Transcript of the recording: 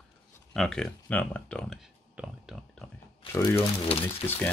Okay, na, nein, doch nicht. Doch nicht, doch nicht, doch nicht. Entschuldigung, wir wurden nicht gescammt.